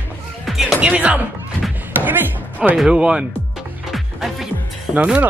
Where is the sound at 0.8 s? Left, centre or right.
Centre.